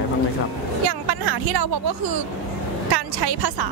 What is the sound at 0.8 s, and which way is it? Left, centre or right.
Speech, right.